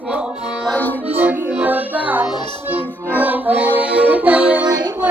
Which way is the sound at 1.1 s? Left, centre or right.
Centre.